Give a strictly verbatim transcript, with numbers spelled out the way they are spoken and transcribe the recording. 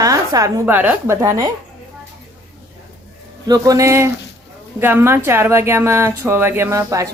સાર મુબારક બધાને. લોકોને ગામમાં ચાર વાગ્યામાં, છ વાગ્યામાં, પાંચ.